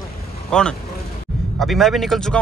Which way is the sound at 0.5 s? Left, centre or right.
Centre.